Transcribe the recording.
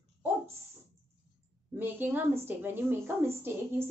Oops. Making a mistake. When you make a mistake, you say